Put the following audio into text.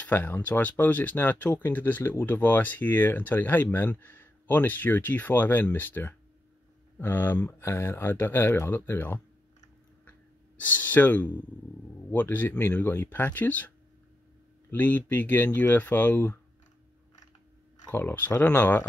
Found. So I suppose it's now talking to this little device here and telling, hey man, honest, you're a G5N, mister. And I don't, there we are, look, there we are. So what does it mean? Have we got any patches? Lead, begin, UFO, Carlos. I don't know.